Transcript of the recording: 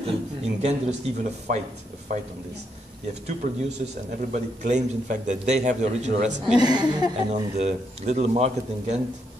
In Ghent there is even a fight on this. You have two producers and everybody claims in fact that they have the original recipe. And on the little market in Ghent,